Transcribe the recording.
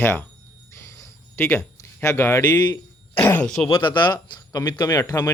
ह्या, ठीक आहे. ह्या गाडी सोबत आता कमीत कमी 18 महिने.